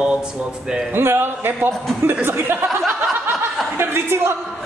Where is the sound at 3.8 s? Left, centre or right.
Right.